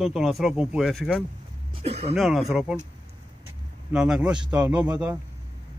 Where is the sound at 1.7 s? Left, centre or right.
Right.